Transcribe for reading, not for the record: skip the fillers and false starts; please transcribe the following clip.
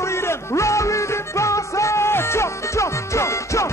Raw rhythm pass. Jump, jump, jump, jump.